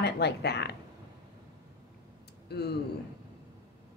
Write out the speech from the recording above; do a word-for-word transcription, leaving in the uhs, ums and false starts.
It like that. Ooh.